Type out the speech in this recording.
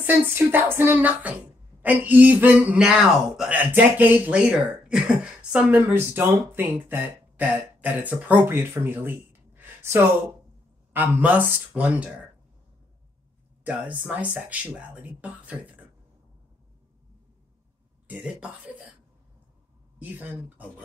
Since 2009. And even now, a decade later, some members don't think that it's appropriate for me to lead. So I must wonder, does my sexuality bother them? Did it bother them? Even a little?